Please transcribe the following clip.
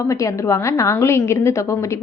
தொப்பம்பட்டி வந்துருவாங்க. நாங்களும் இங்கிருந்து தொப்பம்பட்டி.